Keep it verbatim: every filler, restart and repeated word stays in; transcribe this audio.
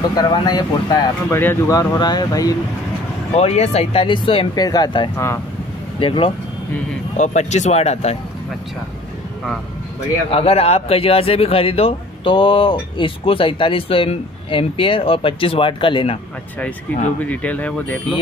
तो करवाना ये पड़ता है आप। बढ़िया जुगाड़ हो रहा है भाई। और ये सैंतालीस सौ एम्पेयर का आता है। हाँ देख लो। और पच्चीस वाट आता है। अच्छा हाँ बढ़िया। अगर आप कई जगह से भी खरीदो तो इसको सैंतालीस सौ एम्पियर और पच्चीस वाट का लेना। अच्छा, इसकी हाँ। जो भी डिटेल है वो देख लो।